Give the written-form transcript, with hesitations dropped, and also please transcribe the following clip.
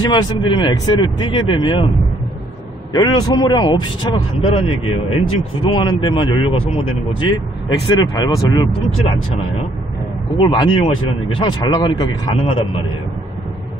다시 말씀드리면 엑셀을 뛰게 되면 연료 소모량 없이 차가 간다는 얘기예요. 엔진 구동하는 데만 연료가 소모되는 거지 엑셀을 밟아서 연료를 뿜질 않잖아요. 그걸 많이 이용하시라는 얘기예요. 차가 잘 나가니까 그게 가능하단 말이에요.